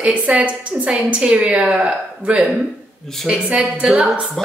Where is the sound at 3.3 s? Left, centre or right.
Right.